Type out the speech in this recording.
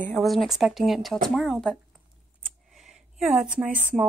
I wasn't expecting it until tomorrow, but yeah, that's my small